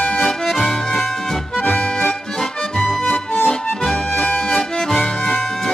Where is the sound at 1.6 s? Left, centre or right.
Left.